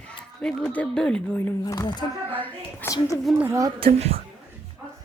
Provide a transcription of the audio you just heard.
Ve burada böyle bir oyunum var zaten. Şimdi bunları attım.